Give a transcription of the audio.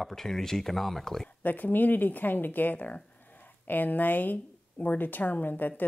Opportunities economically. The community came together and they were determined that